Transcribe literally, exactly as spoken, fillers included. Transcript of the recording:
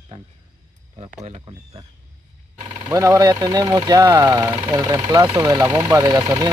Tanque para poderla conectar. Bueno, ahora ya tenemos ya el reemplazo de la bomba de gasolina.